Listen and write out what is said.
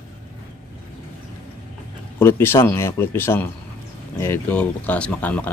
Kulit pisang ya, kulit pisang, yaitu bekas makan-makanan.